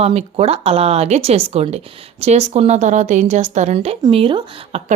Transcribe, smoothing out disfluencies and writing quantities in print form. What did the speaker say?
స్వామికి కూడా అలాగే చేసుకోండి. చేసుకున్న తర్వాత ఏం చేస్తారంటే మీరు అక్కడ.